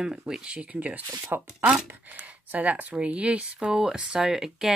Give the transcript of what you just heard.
which you can just pop up. So that's really useful. So again,